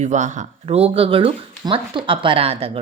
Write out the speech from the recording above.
ವಿವಾಹ, ರೋಗಗಳು ಮತ್ತು ಅಪರಾಧಗಳು.